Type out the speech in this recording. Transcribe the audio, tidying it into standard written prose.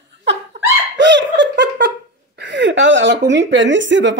Ela come em pé, nem senta.